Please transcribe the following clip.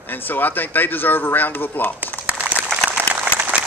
And so I think they deserve a round of applause.